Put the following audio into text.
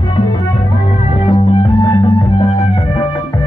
(no speech)